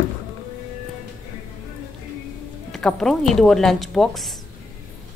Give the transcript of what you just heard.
அதுக்கப்புறம் இது ஒரு லஞ்ச் பாக்ஸ்.